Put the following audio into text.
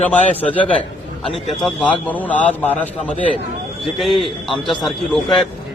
आहे, सजग आहे आणि त्याचाच भाग म्हणून आज महाराष्ट्रामध्ये जे काही आमच्यासारखी लोक आहेत.